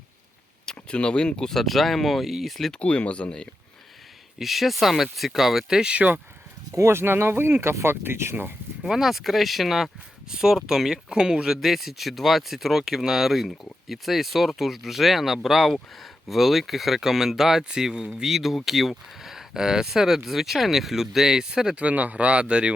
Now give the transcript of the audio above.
Цю новинку саджаємо і слідкуємо за нею. І ще саме цікаве те, що кожна новинка фактично, вона скрещена сортом, якому вже 10 чи 20 років на ринку. І цей сорт вже набрав великих рекомендацій, відгуків серед звичайних людей, серед виноградарів.